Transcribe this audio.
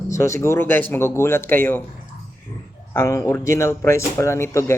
So siguro guys, magugulat kayo. Ang original price pala nito guys.